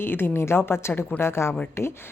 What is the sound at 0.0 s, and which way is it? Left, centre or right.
Speech, left.